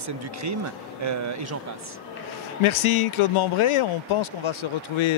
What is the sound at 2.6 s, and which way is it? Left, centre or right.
Speech, left.